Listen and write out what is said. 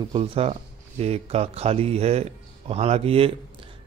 पुल था, ये का खाली है और हालांकि ये।